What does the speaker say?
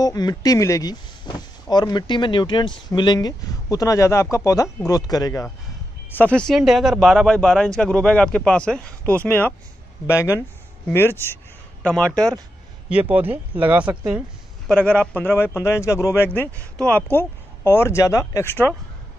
मिट्टी मिलेगी और मिट्टी में न्यूट्रिएंट्स मिलेंगे, उतना ज़्यादा आपका पौधा ग्रोथ करेगा। सफिशियंट है। अगर 12 बाई 12 इंच का ग्रो बैग आपके पास है तो उसमें आप बैंगन, मिर्च, टमाटर ये पौधे लगा सकते हैं। पर अगर आप 15 बाई 15 इंच का ग्रो बैग दें तो आपको और ज़्यादा एक्स्ट्रा।